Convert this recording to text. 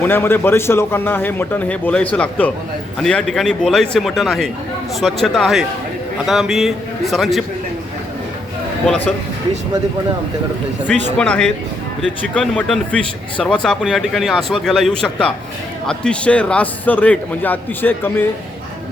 पुण्यामध्ये बरेचशा लोकांना हे मटण हे बोलायचं लागतं आणि या ठिकाणी बोलायचे मटण आहे, स्वच्छता आहे. आता मी सरांची, बोला सर. फिशमध्ये पण आहे आमच्याकडे स्पेशल. फिश पण आहेत, म्हणजे chicken, mutton, fish सर्वाचा आपण या ठिकाणी आस्वाद घ्यायला येऊ शकता. अतिशय रास्त रेट, म्हणजे अतिशय कमी.